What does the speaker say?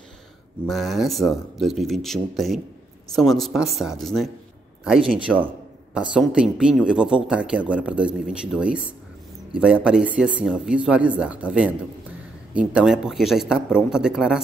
Mas, ó, 2021 tem, são anos passados, né? Aí, gente, ó, passou um tempinho, eu vou voltar aqui agora para 2022 e vai aparecer assim, ó, visualizar, tá vendo? Então, é porque já está pronta a declaração.